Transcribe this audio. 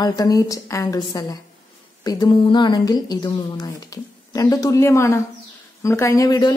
Alternate angles അല്ലേ? അപ്പൊ ഇത് 3 ആണെങ്കിൽ ഇത് 3 ആയിരിക്കും. രണ്ട് തുല്യമാണ്. നമ്മൾ കഴിഞ്ഞ വീഡിയോയിൽ.